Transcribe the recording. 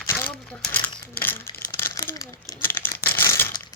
먹어보도록 하겠습니다. 뜯어볼게요.